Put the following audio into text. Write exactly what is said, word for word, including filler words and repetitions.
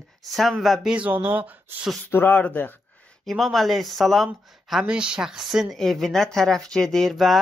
Sən və biz onu susturardıq. İmam əleyhissalam həmin şəxsin evinə tərəf gedir və